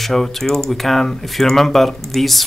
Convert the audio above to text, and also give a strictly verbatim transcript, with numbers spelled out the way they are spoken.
Show it to you. We can, if you remember these.